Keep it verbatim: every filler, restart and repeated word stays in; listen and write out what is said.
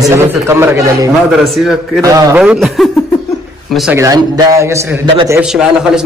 سيبين في الكاميرا كده ليه؟ أنا أقدر اسيبك كده آه. الموبايل. بصوا يا جدعان، ده يسري ده ما تعبش معانا خالص.